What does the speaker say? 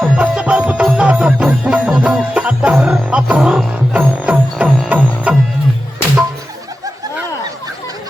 பச்சை பருப்பு துண்ணாக்க புடு அட்டர் அப்புறம்.